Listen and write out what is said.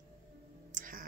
Hi.